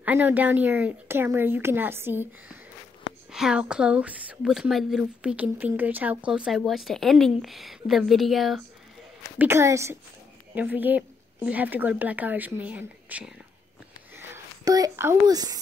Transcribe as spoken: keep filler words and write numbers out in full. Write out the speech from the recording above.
I know down here, camera, you cannot see how close, with my little freaking fingers, how close I was to ending the video. Because, don't forget, you have to go to Black Irish Man channel. But I was